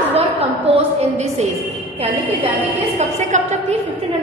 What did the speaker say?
Were composed in this age, यानी कि वैदिक एज कब से कब तक थी?